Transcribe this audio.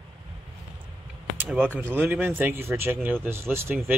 And welcome to Looney Bin. Thank you for checking out this listing video.